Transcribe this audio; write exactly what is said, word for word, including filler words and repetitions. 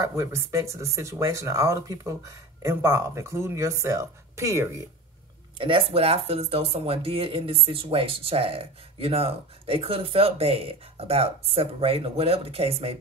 With respect to the situation and all the people involved, including yourself, period. And that's what I feel as though someone did in this situation, child. You know, they could have felt bad about separating or whatever the case may be.